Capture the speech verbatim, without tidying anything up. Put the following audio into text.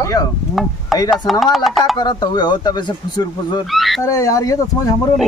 यो ऐ रसनवा लका करत हुए हो तबे से फुसुर फुसुर। अरे यार ये तो समझ हमरो नहीं।